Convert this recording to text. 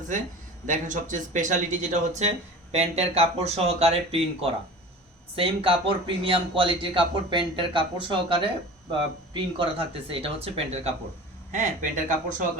দেখেন সবচেয়ে স্পেশালিটি যেটা হচ্ছে প্যান্টের কাপড় সহকারে প্রিন্ট করা, সেম কাপড়, প্রিমিয়াম কোয়ালিটির কাপড়, প্যান্টের কাপড় সহকারে প্রিন্ট করা থাকতেছে। এটা হচ্ছে প্যান্টের কাপড়, হ্যাঁ, প্যান্টের কাপড় সহকারে।